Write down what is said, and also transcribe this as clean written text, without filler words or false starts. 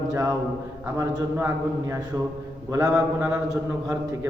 যাও আমার জন্য আগুন নিয়ে আসো। গোলাম আগুন আনার জন্য ঘর থেকে।